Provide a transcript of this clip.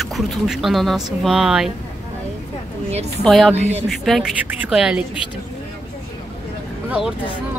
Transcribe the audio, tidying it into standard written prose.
Kurutulmuş ananas, vay. Bayağı büyükmüş. Ben küçük küçük hayal etmiştim. Ve ortasının